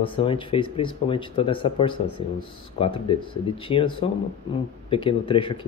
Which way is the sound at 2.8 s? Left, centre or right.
Centre.